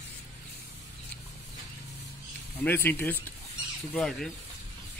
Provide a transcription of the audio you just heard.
Amazing taste, சூப்பராக இருக்குது.